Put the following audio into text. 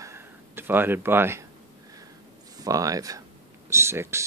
Divided by 5, 6.